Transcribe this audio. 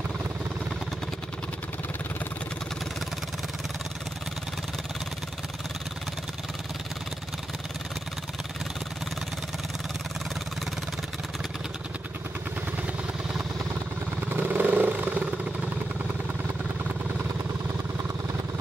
(no speech)